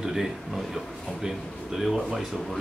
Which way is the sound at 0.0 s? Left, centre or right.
Centre.